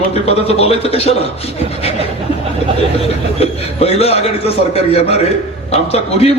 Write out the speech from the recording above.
पदाचं बोलायचं कशाला? पहिलं आघाडीचं सरकार येणार आहे. आमचा कोणी.